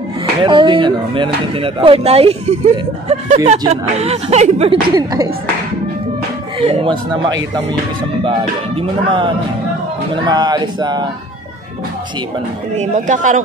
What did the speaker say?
Meron din ano, meron din tinatawag Fourth eye? Hindi, virgin eyes. Ay, virgin eyes. Yung once na makita mo yung isang bagay, hindi mo na maaalis sa isipan mo. Hindi, magkakaroon.